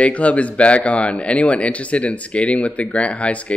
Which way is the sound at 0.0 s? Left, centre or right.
Left.